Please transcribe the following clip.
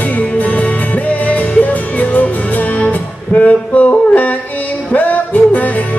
You make up your mind. Purple rain, purple rain.